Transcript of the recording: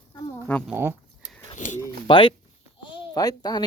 Amo. Amo. Fight. Fight, tani.